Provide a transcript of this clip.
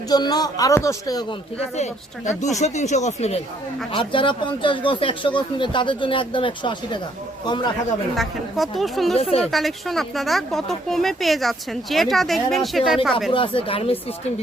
জন্য আরো 10 টাকা কম, ঠিক আছে? 200-300 গজ নেবেন। আর যারা 50 গজ 100 গজ নেবেন তাদের জন্য একদম 180 টাকা, কম রাখা যাবে না। দেখেন কত সুন্দর সুন্দর কালেকশন আপনারা কত কমে পেয়ে যাচ্ছেন, যেটা দেখবেন সেটাই পাবেন। আছে গার্মেন্টস সিস্টেম।